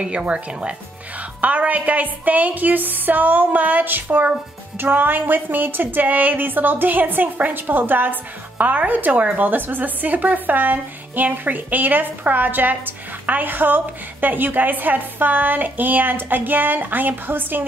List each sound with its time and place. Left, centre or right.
0.0 s speech: right